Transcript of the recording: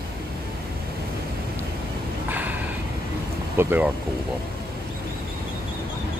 But they are cool though.